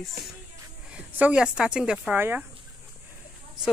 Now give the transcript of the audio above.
So we are starting the fire. So